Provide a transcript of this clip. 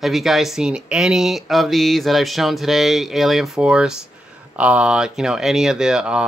Have you guys seen any of these that I've shown today? Alien Force, you know, any of the